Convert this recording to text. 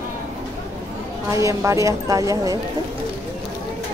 Hay en varias tallas de este.